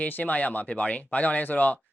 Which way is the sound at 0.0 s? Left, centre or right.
Left.